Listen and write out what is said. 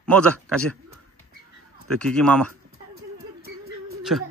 帽子，赶紧，再给给妈妈，去。